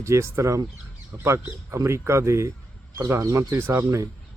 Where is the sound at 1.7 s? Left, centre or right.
Right.